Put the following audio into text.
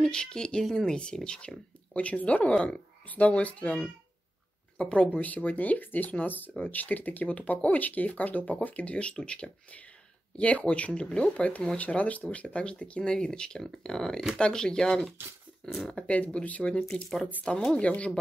Семечки и льняные семечки. Очень здорово, с удовольствием попробую сегодня их. Здесь у нас 4 такие вот упаковочки, и в каждой упаковке 2 штучки. Я их очень люблю, поэтому очень рада, что вышли также такие новиночки. И также я опять буду сегодня пить парацетамол. Я уже